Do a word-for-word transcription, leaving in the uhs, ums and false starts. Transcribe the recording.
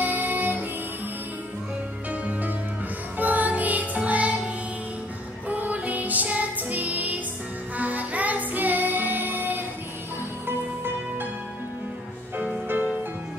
მოგიწვენი გული შეცვის ანაზგები.